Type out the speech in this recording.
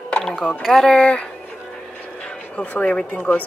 I'm gonna go get her. Hopefully everything goes